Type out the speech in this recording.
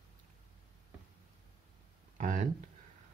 And.